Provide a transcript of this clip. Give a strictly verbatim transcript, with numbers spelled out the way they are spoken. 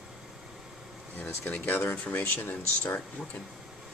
And it's going to gather information and start working.